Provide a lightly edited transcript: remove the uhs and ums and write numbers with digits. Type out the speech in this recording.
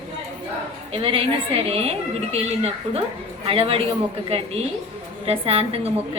ఎవరైనా సరే గుడికి వెళ్ళినప్పుడు అడవడిగా మొక్కకండి, ప్రశాంతంగా మొక్క.